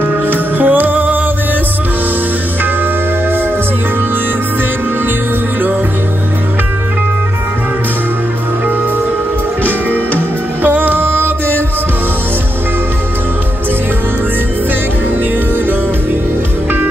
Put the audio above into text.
Oh, this moment is the only thing you know. Oh, this moment is the only thing you know.